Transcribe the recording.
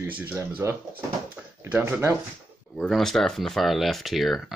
Usage of them as well. So get down to it now. We're going to start from the far left here.